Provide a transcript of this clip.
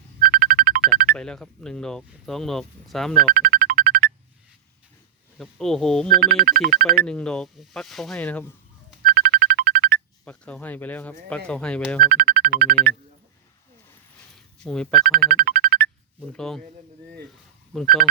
จัดไปแล้วครับหนึ่งดอกสองดอกสามดอก ครับโอ้โหโมเมถีบไปหนึ่งดอกปักเขาให้นะครับ ปักเขาให้ไปแล้วครับ ปักเขาให้ไปแล้วครับโมเม โมเมปักเขาให้ครับ บุญคลอง บุญคลอง